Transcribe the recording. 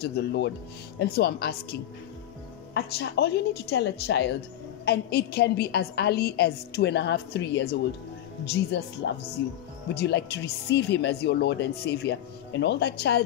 To the Lord. And so I'm asking, all you need to tell a child, and it can be as early as 2.5, 3 years old, Jesus loves you. Would you like to receive him as your Lord and Savior? And all that child